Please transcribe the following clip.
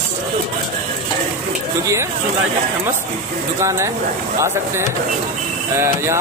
क्योंकि ये सुनराई का फेमस दुकान है, आ सकते हैं यहाँ।